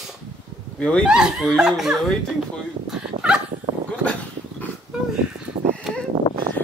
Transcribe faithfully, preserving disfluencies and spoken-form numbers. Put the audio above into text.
We are waiting for you. We are waiting for you.